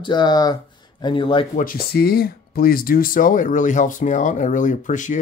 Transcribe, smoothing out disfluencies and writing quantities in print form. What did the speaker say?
And you like what you see, please do so. It really helps me out, and I really appreciate it.